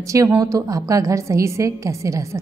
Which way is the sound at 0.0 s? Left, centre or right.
Right.